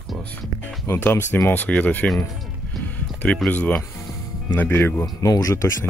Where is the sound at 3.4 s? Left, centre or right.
Left.